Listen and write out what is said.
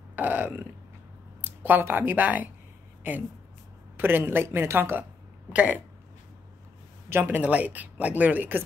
qualify me by and put it in Lake Minnetonka, okay? Jumping in the lake, like literally, because